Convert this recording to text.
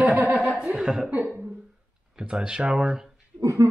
Good size shower.